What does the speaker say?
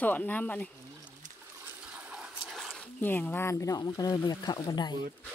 ถอนน้ำบัดนี้ แย่งลานพี่น้อง มันก็เลยบ่อยากเข้าบันได